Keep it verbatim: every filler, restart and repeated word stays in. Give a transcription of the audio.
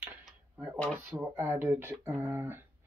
I also added uh,